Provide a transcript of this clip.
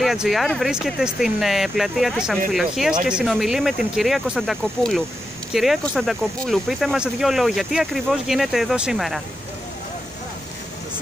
.gr βρίσκεται στην πλατεία της Αμφιλοχίας και συνομιλεί με την κυρία Κωνσταντακοπούλου. Κυρία Κωνσταντακοπούλου, πείτε μας δύο λόγια. Τι ακριβώς γίνεται εδώ σήμερα;